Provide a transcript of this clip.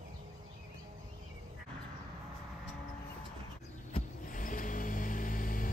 (no speech)